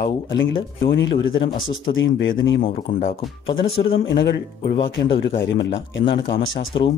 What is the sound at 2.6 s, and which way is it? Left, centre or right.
Speech, left.